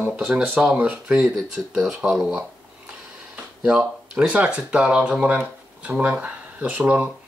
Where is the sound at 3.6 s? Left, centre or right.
Centre.